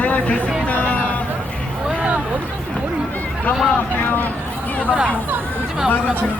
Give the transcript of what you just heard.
네, 됐습니다. 다음 올라갈게요. 오지마. 지금.